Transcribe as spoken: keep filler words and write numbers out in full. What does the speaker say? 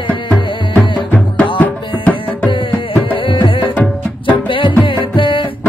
गुलाबें दे चंबेले दे।